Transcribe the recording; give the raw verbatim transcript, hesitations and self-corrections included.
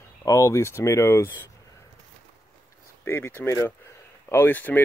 All these tomatoes, baby tomato, all these tomatoes.